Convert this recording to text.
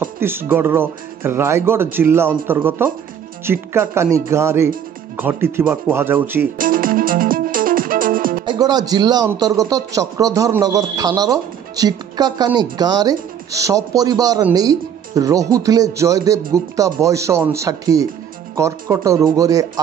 ଛତିଶଗଡ଼ର ରାୟଗଡ଼ ଜିଲ୍ଲା ଅନ୍ତର୍ଗତ ଚିଟକାକାନି ଗାଁରେ ଘଟିଥିବା କୁହାଯାଉଛି। ରାୟଗଡ଼ା ଜିଲ୍ଲା ଅନ୍ତର୍ଗତ ଚକ୍ରଧର ନଗର ଥାନାର ଚିଟକାକାନି ଗାଁରେ ସପରିବାର ନେଇ ରହୁଥିଲେ ଜୟଦେବ ଗୁପ୍ତା, ବୟସ 59। କର୍କଟ ରୋଗରେ।